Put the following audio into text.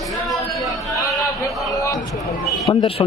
1500.